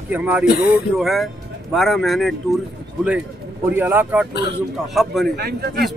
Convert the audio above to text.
कि हमारी रोड जो है 12 महीने टूरिस्ट खुले और ये इलाका टूरिज्म का हब बने। इस।